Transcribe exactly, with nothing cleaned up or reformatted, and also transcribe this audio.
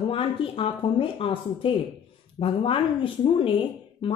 भगवान की आंखों में आंसू थे। भगवान विष्णु ने।